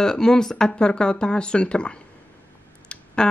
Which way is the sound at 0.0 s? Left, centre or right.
Centre.